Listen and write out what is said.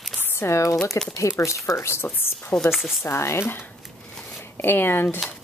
So look at the papers first. Let's pull this aside. And